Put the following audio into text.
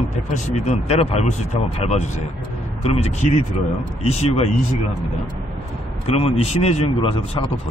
180이든 때려 밟을 수 있다면 밟아주세요. 그러면 이제 길이 들어요. ECU가 인식을 합니다. 그러면 이 시내 주행 들어와서도 차가 또 더.